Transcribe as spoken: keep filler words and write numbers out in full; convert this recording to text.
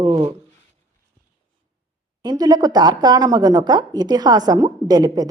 ఇందులకు తార్కాణమగునొక ఇతిహాసము దెలిపెదను.